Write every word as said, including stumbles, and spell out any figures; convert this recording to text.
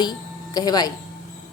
કહેવાય.